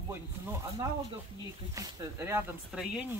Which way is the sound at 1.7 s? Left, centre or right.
Centre.